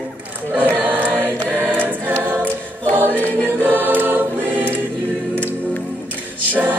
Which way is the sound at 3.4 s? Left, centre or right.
Right.